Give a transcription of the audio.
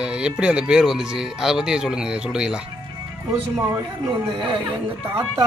எப்படி அந்த பேர் வந்துச்சு, அதை பற்றி சொல்லுங்கள், சொல்கிறீங்களா? கோசுமாவையார்னு வந்து எங்கள் தாத்தா.